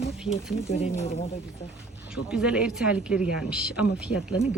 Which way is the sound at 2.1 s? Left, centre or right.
Centre.